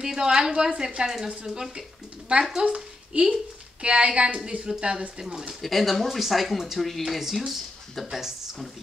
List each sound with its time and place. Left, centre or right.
0.0 s a woman's voice: centre
5.6 s speech: centre